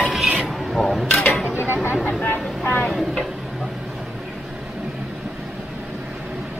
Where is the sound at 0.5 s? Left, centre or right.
Centre.